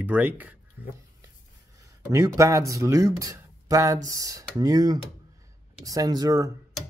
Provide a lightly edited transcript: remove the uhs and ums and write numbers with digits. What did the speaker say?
Brake. Yep. New pads lubed, pads, new sensor.